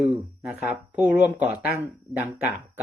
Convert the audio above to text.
นะครับ ผู้ร่วมก่อตั้งดังกล่าว